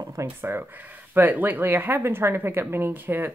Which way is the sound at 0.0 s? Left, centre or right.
Right.